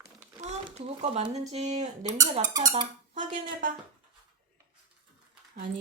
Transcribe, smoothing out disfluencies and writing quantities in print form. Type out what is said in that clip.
어? 두부 거 맞는지 냄새 맡아봐. 확인해봐. 아니.